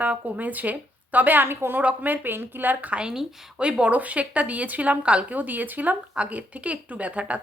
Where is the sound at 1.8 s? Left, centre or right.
Right.